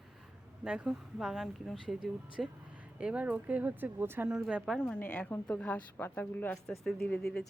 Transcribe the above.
দেখো বাগান কিরম সেজে উঠছে। এবার ওকে হচ্ছে গোছানোর ব্যাপার, মানে এখন তো ঘাস পাতাগুলো আস্তে আস্তে ধীরে ধীরে।